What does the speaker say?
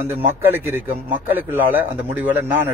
வந்து மக்களுக்கு இருக்கும். மக்களுக்குள்ளால அந்த முடிவுகளை நான்.